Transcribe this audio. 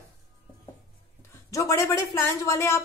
जो बड़े बड़े फ्लैंज वाले आप